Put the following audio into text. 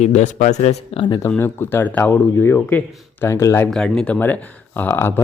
10 pass રહેશે અને તમને તરતા આવડવું જોઈએ, ઓકે, કારણ કે લાઈફ ગાર્ડની તમારે. આભાર.